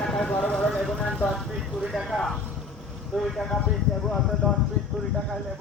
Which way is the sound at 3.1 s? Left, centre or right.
Centre.